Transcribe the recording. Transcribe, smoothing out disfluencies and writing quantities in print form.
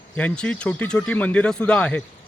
यांची छोटी छोटी मंदिरंसुद्धा आहेत.